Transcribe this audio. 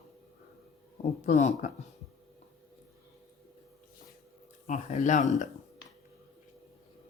ഉപ്പ് നോക്കാം. ആ, എല്ലാം ഉണ്ട്.